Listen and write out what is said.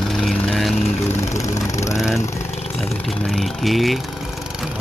Mainan lumpur-lumpuran lalu dinaiki.